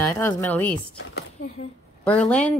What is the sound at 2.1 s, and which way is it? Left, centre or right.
Speech, centre.